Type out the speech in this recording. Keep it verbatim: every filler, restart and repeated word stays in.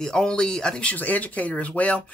The only, I think she was an educator as well.